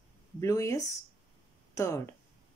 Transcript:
Blue is third.